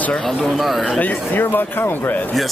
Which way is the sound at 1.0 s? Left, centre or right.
Left.